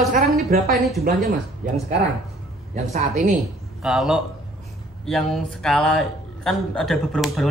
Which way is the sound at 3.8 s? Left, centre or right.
Centre.